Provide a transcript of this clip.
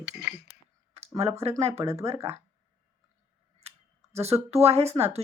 मला फरक नाही पडत बरं का. जसं तू आहेस ना.